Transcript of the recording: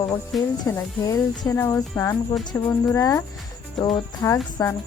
বাবা, খেলছে না, খেলছে না, ও স্নান করছে বন্ধুরা। তো থাক, স্নান।